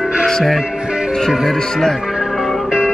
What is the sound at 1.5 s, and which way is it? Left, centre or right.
Speech, centre.